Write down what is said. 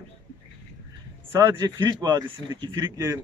Sadece Frig Vadisi'ndeki Friglerin